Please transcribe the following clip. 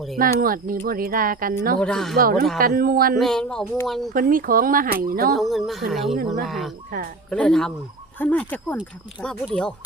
มางวดนี้บ่ได้ด่ากันเนาะ บ่ด่า เว้านำกันม่วน แม่นเว้าม่วน เพิ่นมีของมาให้เนาะ เพิ่นเอาเงินมาให้ เพิ่นเอาเงินมาให้ค่ะ ก็เลยทำ เพิ่นมาจักคนค่ะคุณป้า มาผู้เดียว